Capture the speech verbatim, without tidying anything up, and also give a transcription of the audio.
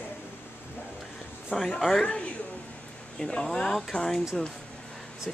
Find art in all kinds of